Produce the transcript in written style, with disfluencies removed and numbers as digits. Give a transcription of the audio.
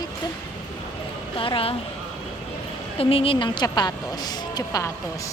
Para tumingin ng sapatos. Sapatos.